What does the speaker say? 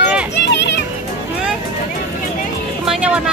Kembangnya warna